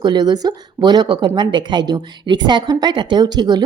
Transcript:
কলৈ গৈছোঁ ব'লক অকণমান দেখাই দিওঁ। ৰিক্সা এখন পাই তাতে উঠি গ'লোঁ।